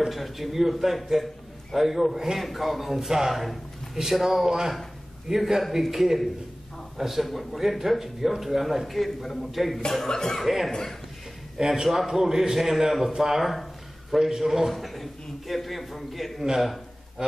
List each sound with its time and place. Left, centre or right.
0.1 s a man's voice: centre
9.8 s speech: centre
10.4 s speech: centre
10.7 s speech: centre
11.5 s a man's voice: centre
14.7 s speech: centre
17.2 s a man's voice: right